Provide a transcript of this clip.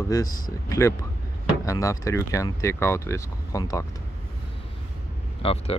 This clip, and after you can take out this contact. After.